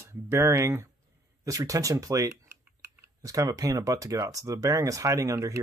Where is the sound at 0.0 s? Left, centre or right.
Right.